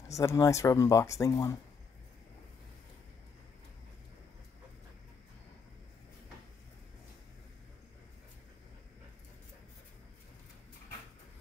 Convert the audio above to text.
Is that a nice rubber box thing one?